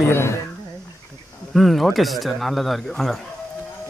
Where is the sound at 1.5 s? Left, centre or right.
Centre.